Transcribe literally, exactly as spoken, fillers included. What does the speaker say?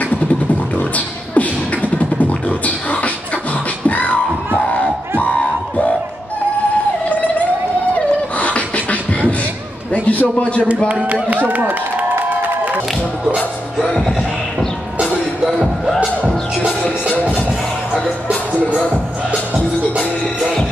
Thank you so much, everybody. Thank you so much. I got in the